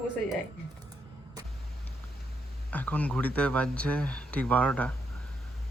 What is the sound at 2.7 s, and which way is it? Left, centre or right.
Speech, centre.